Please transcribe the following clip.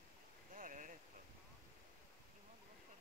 Det här är rätten.